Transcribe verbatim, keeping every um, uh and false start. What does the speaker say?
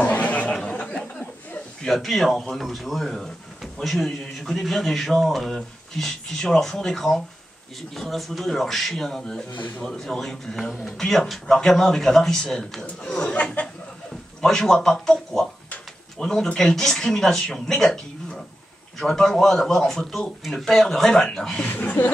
Puis il y a pire entre nous, c'est vrai. Euh, moi, je, je, je connais bien des gens euh, qui, qui, sur leur fond d'écran, ils, ils ont la photo de leur chien, c'est horrible. Pire, leur gamin avec la varicelle. Moi, je vois pas pourquoi, au nom de quelle discrimination négative, j'aurais pas le droit d'avoir en photo une paire de Ray-Ban.